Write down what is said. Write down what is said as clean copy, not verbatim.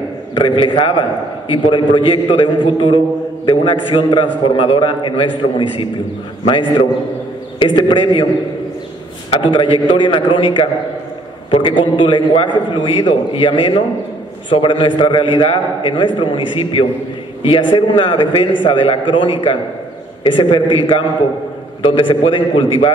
Reflejada y por el proyecto de un futuro de una acción transformadora en nuestro municipio. Maestro, este premio a tu trayectoria en la crónica, porque con tu lenguaje fluido y ameno sobre nuestra realidad en nuestro municipio y hacer una defensa de la crónica, ese fértil campo donde se pueden cultivar.